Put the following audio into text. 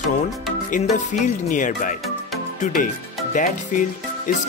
Thrown in the field nearby. Today, that field is